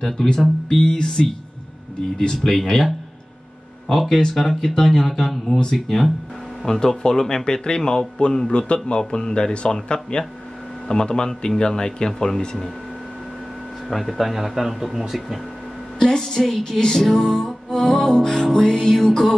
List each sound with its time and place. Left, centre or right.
0.0 s music: centre
2.1 s music: centre
3.9 s music: centre
6.6 s speech: centre
12.1 s music: centre
13.8 s speech: centre
16.0 s music: centre
17.3 s music: centre